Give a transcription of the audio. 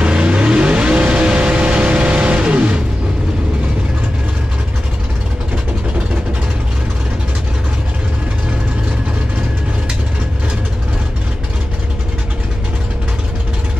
(no speech)